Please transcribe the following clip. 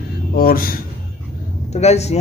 और तो गाइस।